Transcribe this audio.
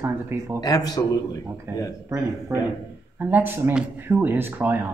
Kinds of people? Absolutely. Okay. Yes. Brilliant, brilliant. Yeah. And I mean, who is Kryon?